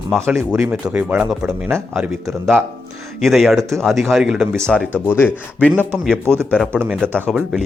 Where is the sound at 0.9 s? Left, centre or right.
Right.